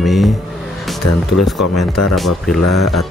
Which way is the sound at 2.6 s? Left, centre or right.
Left.